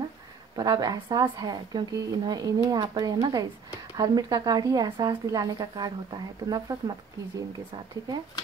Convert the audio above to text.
पर अब एहसास है, क्योंकि इन्हें यहाँ पर है ना गाइस, हर्मिट का कार्ड ही एहसास दिलाने का कार्ड होता है, तो नफरत मत कीजिए इनके साथ, ठीक है।